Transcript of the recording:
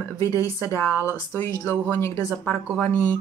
Vydej se dál, stojíš dlouho někde zaparkovaný.